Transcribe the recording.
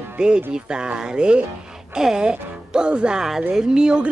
Devi fare è posare il mio.